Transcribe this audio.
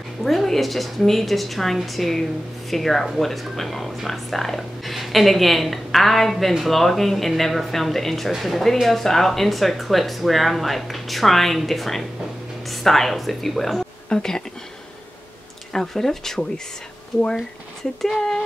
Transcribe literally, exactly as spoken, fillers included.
Really, it's just me just trying to figure out what is going on with my style. And again, I've been vlogging and never filmed the intro to the video, so I'll insert clips where I'm like trying different styles, if you will. Okay, outfit of choice for today.